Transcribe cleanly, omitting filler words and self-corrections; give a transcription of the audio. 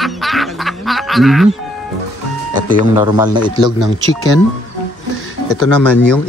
Ito yung normal na itlog ng chicken. Ito naman yung